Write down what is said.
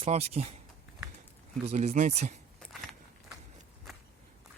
Славський, до залізниці.